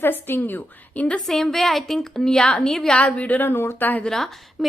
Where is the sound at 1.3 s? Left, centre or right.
Centre.